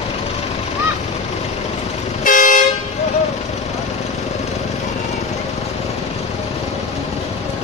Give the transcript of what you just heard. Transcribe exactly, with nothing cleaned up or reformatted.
(no speech)